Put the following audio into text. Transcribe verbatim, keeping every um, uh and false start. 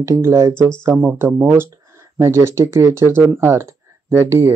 Lives of some of the most majestic creatures on earth, the deer.